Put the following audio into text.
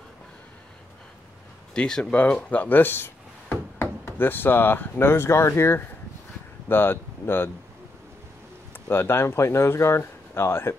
Decent boat. Now this nose guard here, the diamond plate nose guard,